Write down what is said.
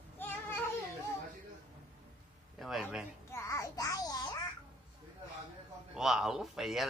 因為咩？哇，好肥啊！